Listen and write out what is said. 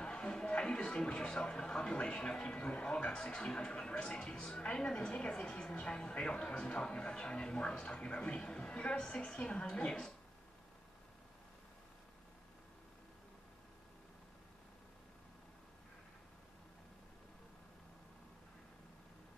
How do you distinguish yourself in a population of people who all got 1600 on their SATs? I didn't know they take SATs in China. They don't. I wasn't talking about China anymore. I was talking about me. You got a 1600? Yes.